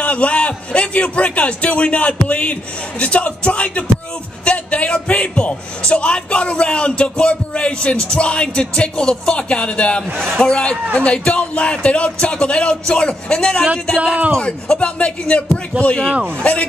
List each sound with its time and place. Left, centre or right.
0.0 s a man's voice: left